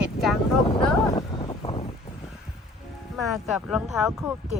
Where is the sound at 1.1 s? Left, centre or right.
Centre.